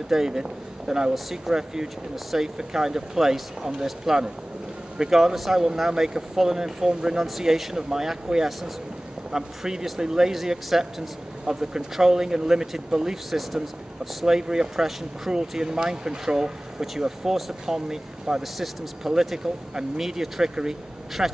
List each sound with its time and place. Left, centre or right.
0.1 s speech: centre
7.2 s speech: centre
14.2 s speech: centre